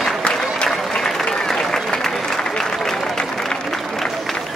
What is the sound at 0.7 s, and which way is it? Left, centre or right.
Applause, centre.